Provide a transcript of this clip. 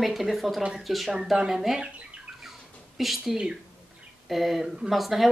Mektebê fotoğrafı kêşam dane me. Piştî meznehe.